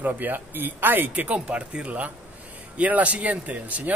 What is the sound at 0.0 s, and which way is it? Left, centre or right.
A man's voice, right.